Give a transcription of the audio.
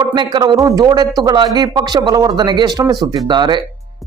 ಘೋಟ್ನೇಕರ್ ಅವರು ಜೋಡೆತ್ತುಗಳಾಗಿ ಪಕ್ಷ ಬಲವರ್ಧನೆಗೆ ಶ್ರಮಿಸುತ್ತಿದ್ದಾರೆ.